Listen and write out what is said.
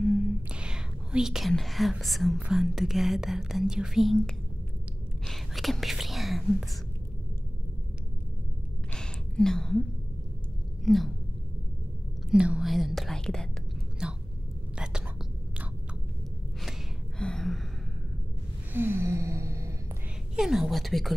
We can have some fun together, don't you think? We can be friends. No, no, no, I don't like that. No, that no, no, no. Um, hmm, you know what we could